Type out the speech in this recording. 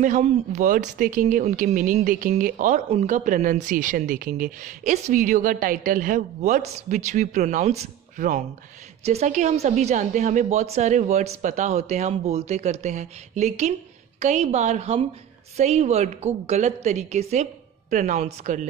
में हम वर्ड्स देखेंगे, उनके मीनिंग देखेंगे और उनका प्रोनाउंसिएशन देखेंगे। इस वीडियो का टाइटल है words which we pronounce wrong. जैसा कि हम सभी जानते हैं, हमें बहुत सारे वर्ड्स पता होते हैं, हम बोलते करते हैं, लेकिन कई बार हम सही वर्ड को गलत तरीके से प्रोनाउंस कर लेते।